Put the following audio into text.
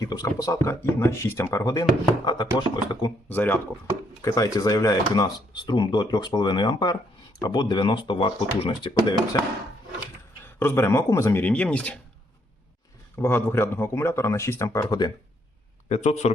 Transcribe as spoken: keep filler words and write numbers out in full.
Кітовська посадка і на шість ампер годин, а також ось таку зарядку. Китайці заявляють у нас струм до трьох з половиною ампер або дев'яносто ват потужності. Подивимося. Розберемо акуми, заміряємо ємність. Вага двохрядного акумулятора на шість ампер годин. п'ятсот сорок.